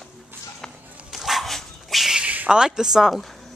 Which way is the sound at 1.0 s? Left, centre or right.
Centre.